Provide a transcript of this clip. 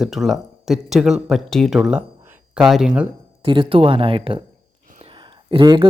തെറ്റുകൾ പറ്റിയിട്ടുള്ള കാര്യങ്ങൾ തിരുത്തുവാനായിട്ട് രേഖ.